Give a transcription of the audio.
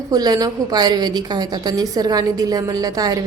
फुलं ना खूप आयुर्वेदिक आहेत. आता निसर्गाने दिलं म्हणलं तर आयुर्वेदिक.